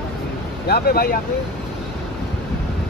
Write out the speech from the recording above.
यहाँ पे भाई, यहाँ पे।